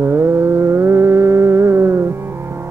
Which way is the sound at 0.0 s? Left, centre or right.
Right.